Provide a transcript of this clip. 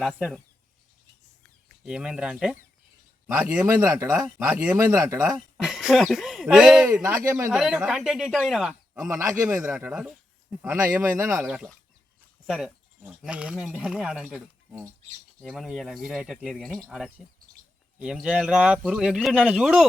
రాస్తాడు. ఏమైందిరా అంటే, నాకేమైందిరా అంటాడా? నాకేమైందిరా అంటాడా? రే నాకేమైందిరా అంటాడా? అరే నువ్వు కంటెంట్ ఏంటో వినవా? అమ్మ నాకేమైందిరా అంటాడా ఆడు? అన్న ఏమైందా నాలుగు అట్లా. సరే నా ఏమైంది అని ఆడంటాడు. ఏమన్నా ఇలా వీడియో అయ్యేటట్లేదు కానీ ఆడొచ్చి ఏం చేయాలరా పురుగు ఎగ్జాక్ట్ నన్ను చూడు.